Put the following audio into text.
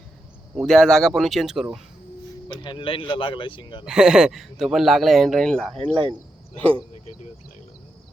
उद्या जागा पण चेंज करू. पण हँडलाईनला लागलाय शिंगाला. तो पण लागला हँडलाईनला, हँडलाईन. दिवस लागला.